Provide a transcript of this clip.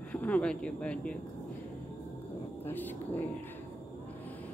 Baju-baju kulkasku ya.